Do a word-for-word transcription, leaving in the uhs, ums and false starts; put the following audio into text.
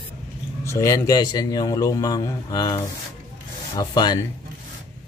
So yan guys, yan yung lumang uh, uh, fan.